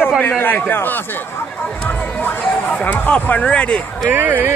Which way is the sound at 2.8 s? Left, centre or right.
Left.